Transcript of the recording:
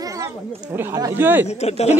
अरे हाल ये।